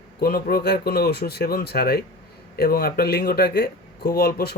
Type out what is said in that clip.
কোনো প্রকার কোনো ওষুধ সেবন ছাড়াই এবং আপনার লিঙ্গটাকে খুব অল্প।